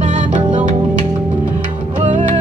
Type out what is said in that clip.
And alone.